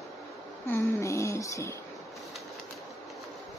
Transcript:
Amazing.